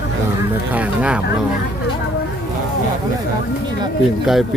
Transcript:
ร้านแม่ค้างามเรา ปิ้งไก่